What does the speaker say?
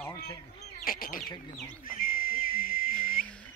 ہݨ چھک، ہݨ چھک۔